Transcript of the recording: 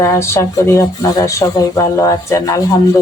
আশা করি আপনারা সবাই ভালো আছেন। আলহামদুলিল্লাহ।